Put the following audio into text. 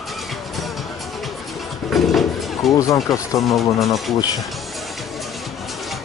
Ковзанка встановлена на площі.